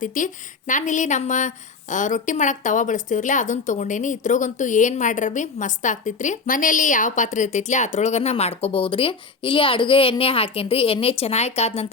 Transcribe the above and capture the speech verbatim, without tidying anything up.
ಆಗ್ತೈತಿ. ನಾನಿಲ್ಲಿ ನಮ್ಮ ರೊಟ್ಟಿ ಮಾಡಕ್ಕೆ ತವಾ ಬಳಸ್ತೀವ್ರಲ್ಲ, ಅದನ್ನು ತೊಗೊಂಡೇನಿ. ಇದ್ರೊಳಗಂತೂ ಏನು ಮಾಡ್ರ ಭೀ ಮಸ್ತ್ ಆಗ್ತೈತ್ರಿ. ಮನೆಯಲ್ಲಿ ಯಾವ ಪಾತ್ರೆ ಇರ್ತೈತ್ಲಿ ಅದ್ರೊಳಗನ ಮಾಡ್ಕೋಬಹುದ್ರಿ. ಇಲ್ಲಿ ಅಡುಗೆ ಎಣ್ಣೆ ಹಾಕೇನ್ರಿ. ಎಣ್ಣೆ ಚೆನ್ನಾಗಿ ಕಾದ ನಂತರ.